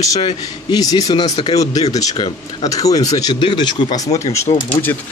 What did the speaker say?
И здесь у нас такая вот дырочка. Откроем, значит, дырочку и посмотрим, что будет.